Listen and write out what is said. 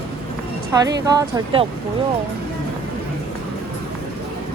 자리가 절대 없고요.